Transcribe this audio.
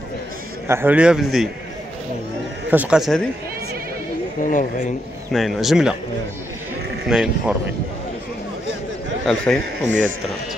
احوليه بلدي. فاش بقات هذه؟ 42. 2 جملة 42، 2100 درهم.